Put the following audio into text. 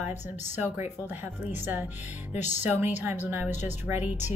And I'm so grateful to have Lisa. There's so many times when I was just ready to